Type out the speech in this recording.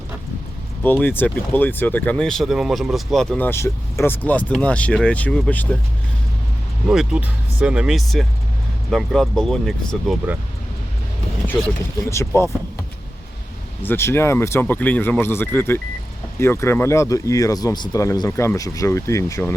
Полиця, під полицею така ниша, де ми можемо розкласти наші речі, вибачте. Ну і тут все на місці. Домкрат, балонник, все добре. Нічого тут ніхто не чіпав. Зачиняємо, і в цьому поколінні вже можна закрити і окремо ляду, і разом з центральними замками, щоб вже уйти і нічого не.